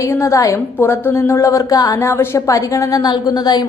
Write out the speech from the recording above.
ചെയ്യുന്നതായും പുറത്തുനിന്നുള്ളവർക്ക് അനാവശ്യ പരിഗണന നൽകുന്നതായും.